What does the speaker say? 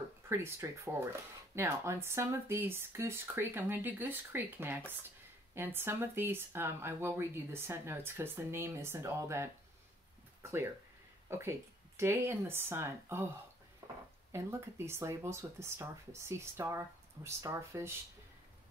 Pretty straightforward. Now, on some of these, Goosecreek, I'm going to do Goose Creek next. And some of these, I will read you the scent notes because the name isn't all that clear. Okay, Day in the Sun. Oh, and look at these labels with the starfish, sea star or starfish.